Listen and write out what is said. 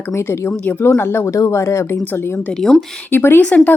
தெரியும். எவ்வளோ நல்லா உதவுவாரு அப்படின்னு சொல்லியும் தெரியும். இப்போ ரீசெண்டாக